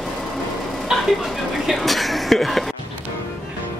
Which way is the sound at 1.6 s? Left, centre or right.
Centre.